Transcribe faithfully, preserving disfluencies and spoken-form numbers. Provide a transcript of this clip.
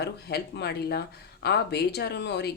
Help ಮಾಡಿಲ್ಲ. ಆ ಬೇಜಾರನ್ನು ಅವರಿಗೆ.